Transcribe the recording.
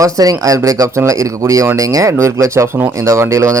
Steering oil break ஆப்ஷனில் இருக்கக்கூடிய வண்டிங்க. டூயல் கிளச் ஆப்ஷனும் இந்த வண்டியில் வந்து.